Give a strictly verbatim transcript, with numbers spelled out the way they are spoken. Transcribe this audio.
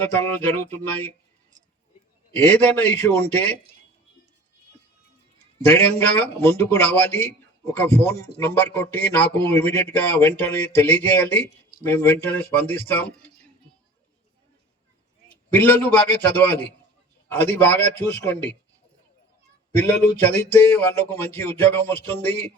దొంగతనాలు జరుగుతున్నాయి. ఏదైనా ఇష్యూ ఉంటే ధైర్యంగా ముందుకు రావాలి. ఒక ఫోన్ నంబర్ కొట్టి నాకు ఇమీడియట్గా వెంటనే తెలియజేయాలి. మేము వెంటనే స్పందిస్తాం. పిల్లలు బాగా చదవాలి, అది బాగా చూసుకోండి. పిల్లలు చదివితే వాళ్ళకు మంచి ఉద్యోగం వస్తుంది.